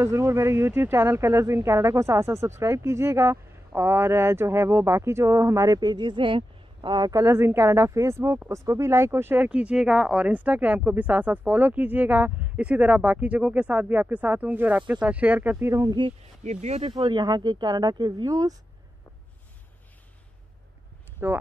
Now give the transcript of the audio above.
ज़रूर मेरे YouTube channel colours in Canada को साथ साथ सब्सक्राइब कीजिएगा और जो है वो बाकी जो हमारे पेजेस हैं कलर्स इन कनाडा फेसबुक, उसको भी लाइक और शेयर कीजिएगा और इंस्टाग्राम को भी साथ साथ फॉलो कीजिएगा। इसी तरह बाकी जगहों के साथ भी आपके साथ होंगी और आपके साथ शेयर करती रहूँगी ये ब्यूटीफुल यहाँ के कनाडा के व्यूज़। तो।